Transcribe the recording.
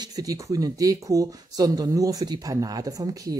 Für die grüne Deko, sondern nur für die Panade vom Käse.